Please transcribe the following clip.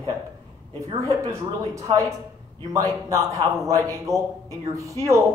Hip. If your hip is really tight, you might not have a right angle, and your heel